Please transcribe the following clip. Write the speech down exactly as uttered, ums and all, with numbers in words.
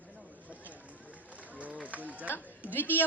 ದ್ವಿತೀಯ.